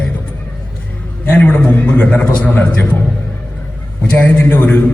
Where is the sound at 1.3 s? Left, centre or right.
Left.